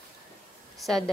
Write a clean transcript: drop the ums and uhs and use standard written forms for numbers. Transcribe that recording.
Sa.